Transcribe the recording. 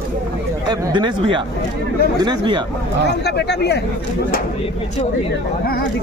दिनेश भैया, दिनेश भैया। उनका बेटा भी है।